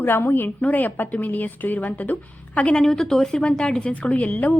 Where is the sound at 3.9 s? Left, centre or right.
Left.